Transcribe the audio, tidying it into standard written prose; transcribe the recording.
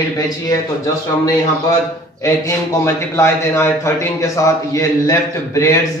बेची है, तो जस्ट हमने यहाँ पर 18 को मल्टीप्लाई देना है 13 के साथ। ये लेफ्ट ब्रेड्स।